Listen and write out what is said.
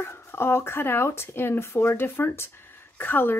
All cut out in 4 different colors.